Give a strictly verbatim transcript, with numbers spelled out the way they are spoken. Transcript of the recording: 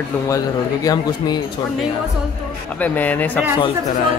लूंगा ज़रूर, क्योंकि हम कुछ नहीं छोड़ते। नहीं हुआ सॉल्व तो? अबे मैंने सब सॉल्व करा है।